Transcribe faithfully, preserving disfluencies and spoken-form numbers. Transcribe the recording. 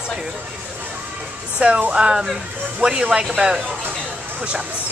True. So, um, what do you like about push-ups?